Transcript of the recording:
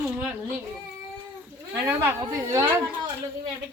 นี่ ให้เราบักเอาไปเลย ขอโทษลูกแม่ไป